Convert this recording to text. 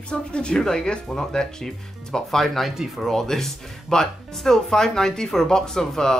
substitute, I guess. Well, not that cheap. It's about $5.90 for all this, but still $5.90 for a box of